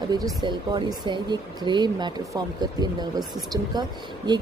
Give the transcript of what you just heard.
अब ये जो सेल बॉडीज हैं ये grey matter form करती है नर्वस सिस्टम का। ये।